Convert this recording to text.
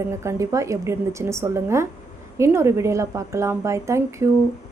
கண்டிப்பாக எப்படி இருந்துச்சுன்னு சொல்லுங்கள். இன்னொரு வீடியோவில் பார்க்கலாம். பாய், thank you.